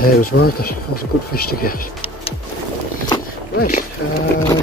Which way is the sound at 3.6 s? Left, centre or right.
Left.